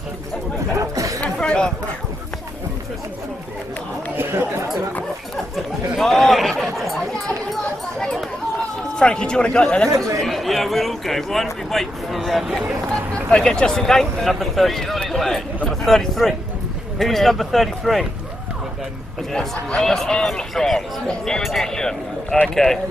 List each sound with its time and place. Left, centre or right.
0.7 s chatter: right
1.2 s speech: centre
4.2 s speech: right
5.9 s a man's voice: centre
9.8 s speech: right
10.1 s speech: centre
13.3 s speech: centre
19.3 s a man's voice: centre